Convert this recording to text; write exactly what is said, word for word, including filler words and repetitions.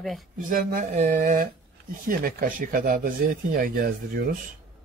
Üzerine e, iki yemek kaşığı kadar da zeytinyağı gezdiriyoruz.